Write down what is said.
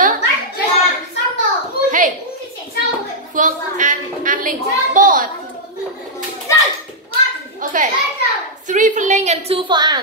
Hey. Phương, An, An Linh. Board. Okay. Three for Linh and two for An.